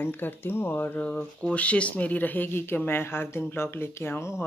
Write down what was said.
करती हूँ और कोशिश मेरी रहेगी कि मैं हर दिन ब्लॉग लेके आऊँ।